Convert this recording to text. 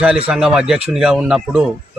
సంఘం అధ్యక్షునిగా ఉన్నప్పుడు.